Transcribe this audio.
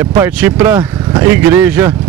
Partir para a igreja.